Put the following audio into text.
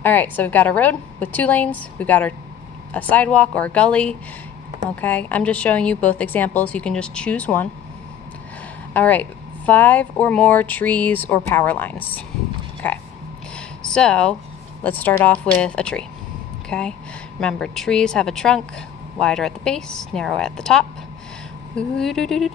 All right, so we've got a road with two lanes. We've got a sidewalk or a gully. Okay, I'm just showing you both examples. You can just choose one. All right, 5 or more trees or power lines. Okay, so let's start off with a tree. Okay, remember, trees have a trunk, wider at the base, narrow at the top.